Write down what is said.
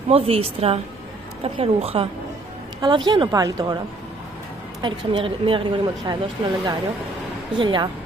Μοδίστρα, κάποια ρούχα. Αλλά βγαίνω πάλι τώρα. Έριξα μια γρήγορη ματιά εδώ στην Ολεγκάριο. Γυαλιά.